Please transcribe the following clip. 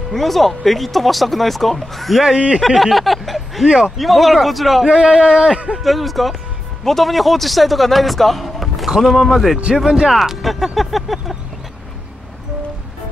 皆さん、エギ飛ばしたくないですか？いや、いいいいよ。今ならこちら。いやいやいやいや、大丈夫ですか？ボトムに放置したいとかないですか？このままで十分じゃ。